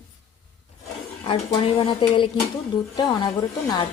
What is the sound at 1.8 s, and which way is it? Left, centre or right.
Speech, centre.